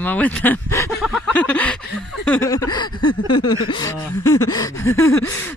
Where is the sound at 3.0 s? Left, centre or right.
Left.